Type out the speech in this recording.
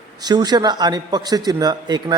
शिवसेना आणि पक्षचिन्ह एकनाथ.